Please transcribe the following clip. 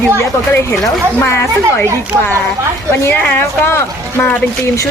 อยู่เยอะปอก็เลยเห็นแล้วมาสักหน่อยดีกว่า วันนี้นะคะก็มาเป็นธีมชุด